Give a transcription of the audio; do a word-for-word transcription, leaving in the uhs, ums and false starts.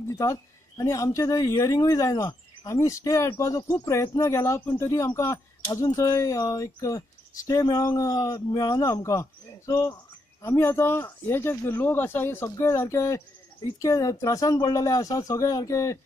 दितात आनी आमचे थंय हियरिंगूय जायना. आमी स्टे हाडपाचो खूब प्रयत्न केला, पूण तरी आमकां अजून थंय एक स्टे मेळोंक मेळना आमकां. सो आमी आतां हे जे लोक आसा हे सगळे सारके इतके त्रासान पडलेले आसा, सगळे सारके.